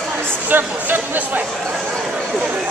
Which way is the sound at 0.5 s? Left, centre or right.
Right.